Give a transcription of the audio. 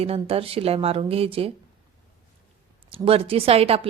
नंतर शिलाई मारून घ्यायची. वरची साईड आपल्या.